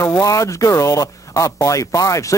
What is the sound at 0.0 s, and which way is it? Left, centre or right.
A man's voice, left.